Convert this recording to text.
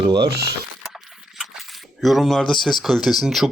Var. Yorumlarda ses kalitesinin çok